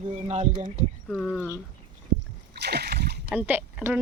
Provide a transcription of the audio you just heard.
4 అంటే. అంతే.